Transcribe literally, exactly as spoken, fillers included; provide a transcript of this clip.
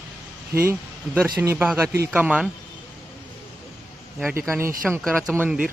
ही दर्शनी भागातील कमान. या ठिकाणी शंकराचं मंदिर.